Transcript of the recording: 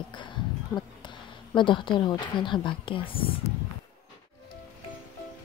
Mijn dochter houdt van gebakjes.